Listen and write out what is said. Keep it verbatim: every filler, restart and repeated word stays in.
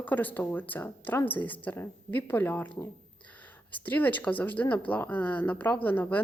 Використовуються транзистори, біполярні. Стрілочка завжди направлена в.